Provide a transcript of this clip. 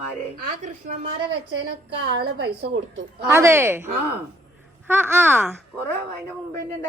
ആ കൃഷ്ണന്മാരെ വെച്ചതിനൊക്കെ ആള് പൈസ കൊടുത്തു. അതെ. ആ ആ. കൊറേ അതിന്റെ മുമ്പ് തന്നെ.